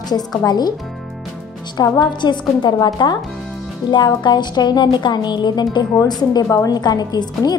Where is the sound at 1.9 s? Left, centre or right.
Left.